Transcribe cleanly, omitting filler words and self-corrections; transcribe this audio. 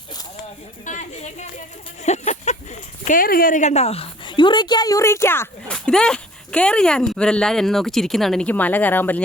കേറി കേറി കണ്ടോ, യുറീക്ക യുറീക്ക, ഇത് കേറി ഞാൻ. ഇവരെല്ലാവരും എന്നെ നോക്കി ചിരിക്കുന്നുണ്ട്. എനിക്ക് മല കയറാൻ പറ്റില്ല.